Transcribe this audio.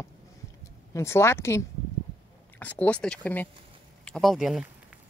Он сладкий, с косточками. Обалденный.